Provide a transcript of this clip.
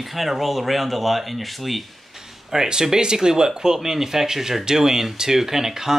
You kind of roll around a lot in your sleep. All right, so basically what quilt manufacturers are doing to kind of